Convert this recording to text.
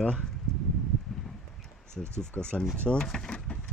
Sercówka samica.